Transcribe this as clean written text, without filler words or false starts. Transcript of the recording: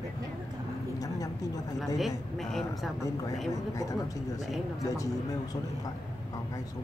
Nhắn nhắn tin cho thầy tên Làm hết này, mẹ em làm sao bằng mẹ em tên của em này, ngày tháng năm sinh giờ sinh, mẹ em làm sao bằng địa chỉ email, số điện thoại vào ngay số.